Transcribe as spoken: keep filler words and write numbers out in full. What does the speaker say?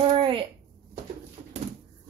Alright.